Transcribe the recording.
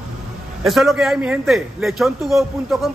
Eso es lo que hay, mi gente. Lechon2go.com.